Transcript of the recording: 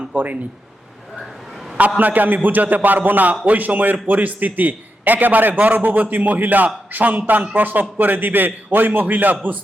করেনি। আপনাকে আমি বুঝাতে পারবো না ওই সময়ের পরিস্থিতি। একেবারে গর্ভবতী মহিলা সন্তান প্রসব করে দিবে, ওই মহিলা।